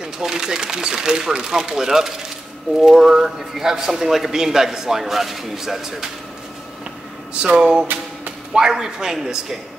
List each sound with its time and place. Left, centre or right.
0.0 s a man's voice: centre
7.4 s a man's voice: centre